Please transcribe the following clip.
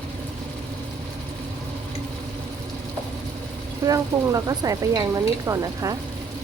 เครื่องปรุงเราก็ใส่ไปอย่างละนิดก่อนนะคะ